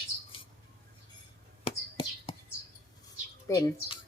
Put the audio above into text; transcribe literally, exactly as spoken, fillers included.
เป็น